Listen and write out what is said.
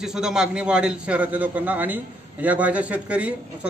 सुद्धा मागणी वाढेल शहरातल्या लोकांना आणि या भाज्या शेतकरी.